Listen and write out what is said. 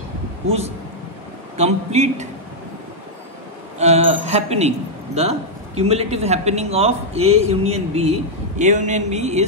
Whose complete happening, the cumulative happening of A union B, A union B is